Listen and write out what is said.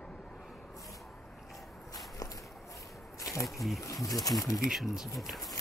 Slightly broken conditions, but